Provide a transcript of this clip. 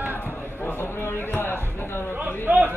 Dobro on igra, ja sam gledao na televiziji.